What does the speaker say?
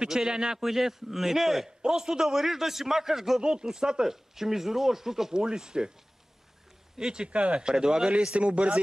Печеля някой лев, но и Не, просто да вариш, да си махаш глада от устата, че ми зоруваш тук по улиците. И ти казах. Предлагали ли сте му бързи